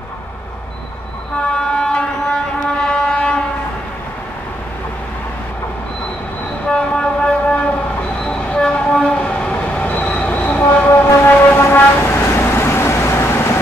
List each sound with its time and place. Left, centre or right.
1.4 s train: centre
6.7 s train: centre
11.1 s vehicle: left